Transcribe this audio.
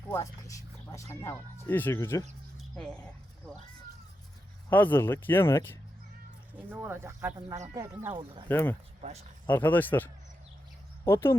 Boğaz peşinde, başka ne olacak? İşi gücü. Boğaz. Hazırlık, yemek. Ne olacak kadınların derdi ne olur? Değil mi? Başka. Arkadaşlar, otun.